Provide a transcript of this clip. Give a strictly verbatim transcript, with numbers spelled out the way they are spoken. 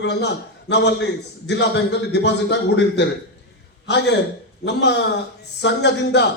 ನಾವು ಅಲ್ಲಿ ಜಿಲ್ಲಾ ಬ್ಯಾಂಕ್ನಲ್ಲಿ ಡಿಪಾಸಿಟ್ ಆಗಿ ಹೂಡಿರ್ತೇವೆ. ಹಾಗೆ ನಮ್ಮ ಸಂಘದಿಂದ.